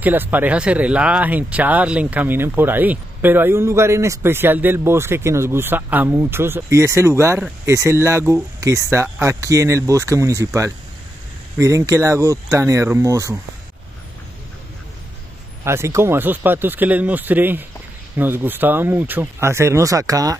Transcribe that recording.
Que las parejas se relajen, charlen, caminen por ahí. Pero hay un lugar en especial del bosque que nos gusta a muchos y ese lugar es el lago que está aquí en el bosque municipal. Miren qué lago tan hermoso. Así como esos patos que les mostré, nos gustaba mucho hacernos acá.